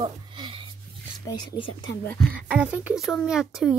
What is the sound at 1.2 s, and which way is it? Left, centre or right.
Speech, centre.